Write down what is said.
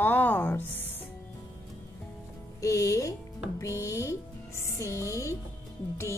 Horse. A B C D.